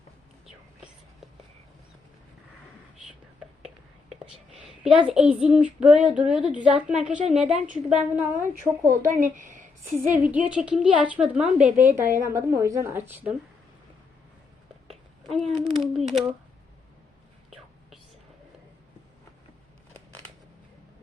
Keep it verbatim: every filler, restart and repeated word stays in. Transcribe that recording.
Çok güzel. Şuna bakın arkadaşlar. Biraz ezilmiş böyle duruyordu. Düzelttim arkadaşlar. Neden? Çünkü ben bunu alalı çok oldu. Hani size video çekeyim diye açmadım ama bebeğe dayanamadım. O yüzden açtım. Bakın ayağını oluyor. Çok güzel.